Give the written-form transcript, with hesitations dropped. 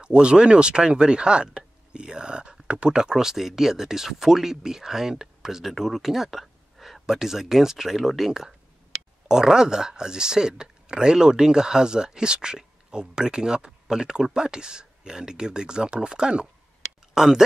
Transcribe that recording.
Was when he was trying very hard, to put across the idea that he's fully behind President Uhuru Kenyatta, but is against Raila Odinga. Or rather, as he said, Raila Odinga has a history of breaking up political parties. And he gave the example of KANU. And